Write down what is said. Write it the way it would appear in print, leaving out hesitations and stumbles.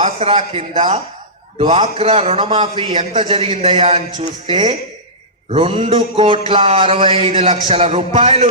ఆసరా కింద డ్వాక్రా రుణమాఫీ ఎంత జరిగిందయ్యా అని చూస్తే 2,65,00,000 రూపాయలు.